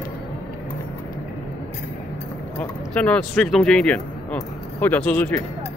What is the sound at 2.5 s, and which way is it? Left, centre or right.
Speech, centre.